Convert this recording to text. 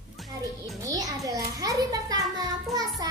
Hari ini adalah hari pertama puasa.